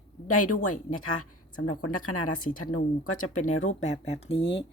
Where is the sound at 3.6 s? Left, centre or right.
Left.